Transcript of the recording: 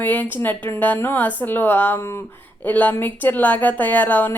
వేయించినట్టుండాను. అసలు ఇలా మిక్చర్ లాగా తయారవని.